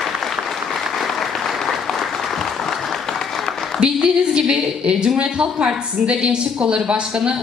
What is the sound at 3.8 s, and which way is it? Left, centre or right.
A woman's voice, right.